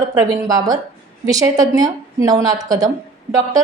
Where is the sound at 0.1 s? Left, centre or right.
Centre.